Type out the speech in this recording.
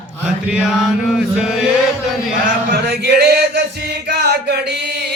अत्री अनुसये तनया. फळ गिळे जशी काकडी.